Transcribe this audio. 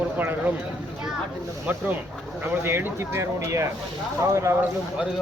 பொறுப்பாளர்களும் மற்றும் நமது எழுச்சி பேருடைய சகோதரர் அவர்களும் வருக.